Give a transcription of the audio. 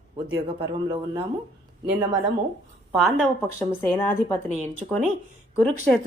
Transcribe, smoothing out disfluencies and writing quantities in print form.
ఉద్యోగ పర్వంలో ఉన్నాము. నిన్న మనము పాండవ పక్షము సేనాధిపతిని ఎంచుకొని కురుక్షేత్ర.